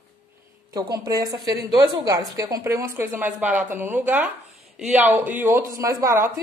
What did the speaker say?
Que eu comprei essa feira em dois lugares, porque eu comprei umas coisas mais baratas num lugar e outros mais baratos.